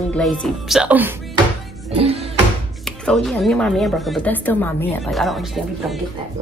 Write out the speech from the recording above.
Lazy. So yeah, me and my man broke up, but that's still my man. Like, I don't understand people don't get that.